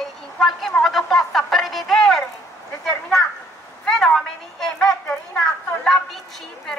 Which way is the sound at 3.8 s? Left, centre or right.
Centre.